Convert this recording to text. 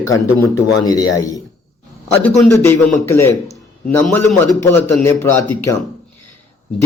കണ്ടുമുട്ടുവാനിടയായി. അതുകൊണ്ട് ദൈവമക്കളെ, നമ്മളും അതുപോലെ തന്നെ പ്രാർത്ഥിക്കാം.